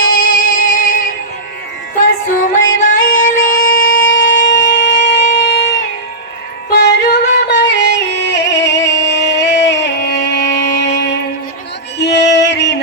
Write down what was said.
பசுமை வயலே, பருவமழையே, ஏரி.